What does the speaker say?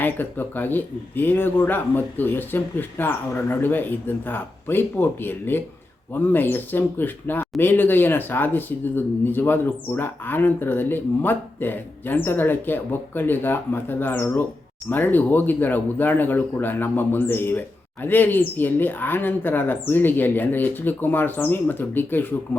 ನಾಯಕತ್ವಕ್ಕಾಗಿ ದೇವೇಗೌಡ ಮತ್ತು ಎಸ್.ಎಂ. ಕೃಷ್ಣ ಅವರ ನಡುವೆ ಇದ್ದಂತಹ ಪೈಪೋಟಿಯಲ್ಲಿ ಒಮ್ಮೆ ಎಸ್.ಎಂ. ಕೃಷ್ಣ ಮೇಲುಗೈಯನ್ನು ಸಾಧಿಸಿದುದು ನಿಜವಾದರೂ ಕೂಡ, ಆನಂತರದಲ್ಲಿ ಮತ್ತೆ ಜನತಾದಳಕ್ಕೆ ಒಕ್ಕಲಿಗ ಮತದಾರರು ಮರಳಿ ಹೋಗಿದ್ದರ ಉದಾಹರಣೆಗಳು ಕೂಡ ನಮ್ಮ ಮುಂದೆ ಇವೆ. ಅದೇ ರೀತಿಯಲ್ಲಿ ಆನಂತರದ ಪೀಳಿಗೆಯಲ್ಲಿ, ಅಂದರೆ ಎಚ್.ಡಿ. ಕುಮಾರಸ್ವಾಮಿ ಮತ್ತು ಡಿ.ಕೆ. ಶಿವಕುಮಾರ್.